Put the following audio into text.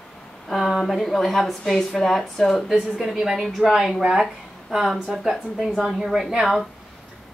I didn't really have a space for that, so this is going to be my new drying rack. So I've got some things on here right now.